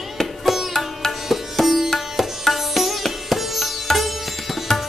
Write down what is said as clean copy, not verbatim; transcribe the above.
(no speech)